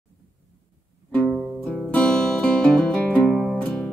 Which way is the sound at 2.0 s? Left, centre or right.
Centre.